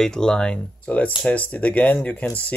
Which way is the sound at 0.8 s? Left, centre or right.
Left.